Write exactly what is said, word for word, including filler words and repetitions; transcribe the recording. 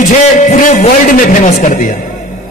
मुझे पूरे वर्ल्ड में फेमस कर दिया।